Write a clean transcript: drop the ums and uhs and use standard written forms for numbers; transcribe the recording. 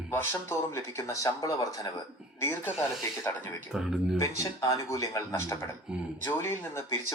വർഷം തോറും ലഭിക്കുന്ന ശമ്പള വർധനവ് ദീർഘകാലത്തേക്ക് തടഞ്ഞുവെക്കും. തടഞ്ഞു. പെൻഷൻ ആനുകൂല്യങ്ങൾ നഷ്ടപ്പെടൽ. ജോലിയിൽ നിന്ന് പിരിച്ചു.